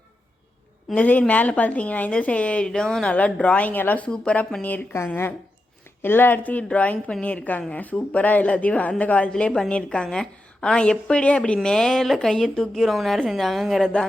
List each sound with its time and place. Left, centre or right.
0.9 s a woman's voice: left
3.1 s a woman's voice: centre